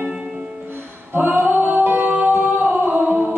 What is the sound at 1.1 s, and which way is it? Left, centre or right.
Music, right.